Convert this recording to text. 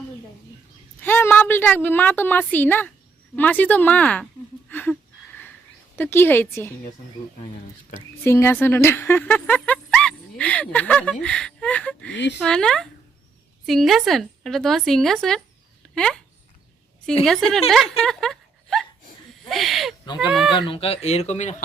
হ্যাঁ, মা বলে ডাকবি, মা তো মাসি না, মাসি তো মা। তো কি হয়েছে? সিংহাসন ওটা মানে সিংহাসন, ওটা তোমার সিংহাসন। হ্যাঁ, সিংহাসন ওটা। ᱱᱚᱝᱠᱟ ᱱᱚᱝᱠᱟ ᱱᱚᱝᱠᱟ ᱮᱨᱚᱠᱚᱢই।